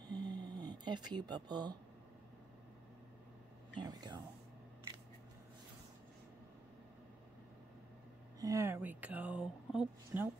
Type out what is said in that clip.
FU bubble. There we go. There we go. Oh, nope.